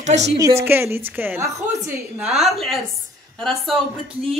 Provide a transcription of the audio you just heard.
يتكال يتكال. اخوتي نهار العرس راه صوبت لي.